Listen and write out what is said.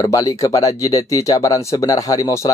Berbalik kepada JDT, cabaran sebenar Harimau Selatan.